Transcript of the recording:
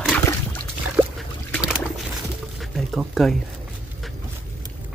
Đây có cây.